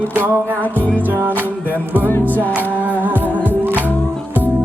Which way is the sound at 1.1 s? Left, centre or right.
Right.